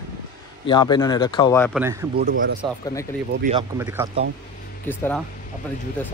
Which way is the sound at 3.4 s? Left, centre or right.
Centre.